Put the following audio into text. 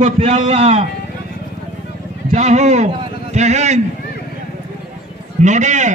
ᱠᱚ ᱛᱮᱭᱟᱨ ᱞᱟᱜᱼᱟ᱾ ᱡᱟᱦᱳ, ᱛᱮᱦᱮᱧ ᱱᱚᱰᱮ।